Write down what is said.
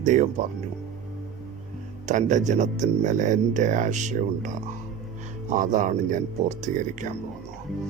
ദൈവം പറഞ്ഞു, തന്റെ ജനത്തിന്മേൽ എന്റെ ആശയമുണ്ട്, അതാണ് ഞാൻ പൂർത്തീകരിക്കാൻ പോകുന്നത്.